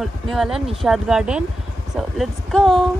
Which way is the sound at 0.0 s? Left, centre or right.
Centre.